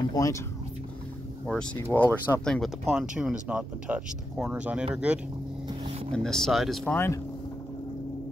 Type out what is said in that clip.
Point or a seawall or something, but the pontoon has not been touched. The corners on it are good, and this side is fine.